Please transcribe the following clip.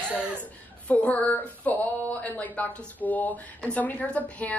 For fall and like back to school, and so many pairs of pants.